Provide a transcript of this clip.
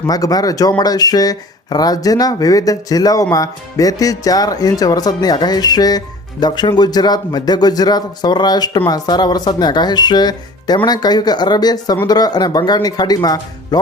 મગમાર જોવા મળે છે. રાજ્યના વિવિધ જિલ્લાઓમાં 2થી 4 ઇંચ વરસાદની આગાહી છે. દક્ષિણ ગુજરાત, મધ્ય ગુજરાત, સૌરાષ્ટ્રમાં સારા વરસાદની આગાહી છે. તેમણે કહ્યું કે અરબી સમુદ્ર અને બંગાળની ખાડીમાં લો.